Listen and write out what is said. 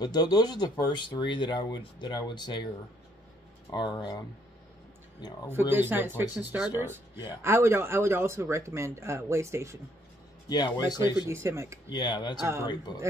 But those are the first three that I would say are really for good science fiction starters. Yeah, I would also recommend Waystation. Yeah, Waystation by Clifford D. Simak. Yeah, that's a great book.